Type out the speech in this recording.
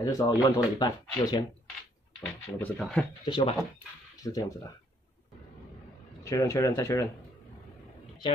还是说1万多的一半，6000？哦，我都不知道，就修吧，就是这样子的。确认，确认，再确认。现在。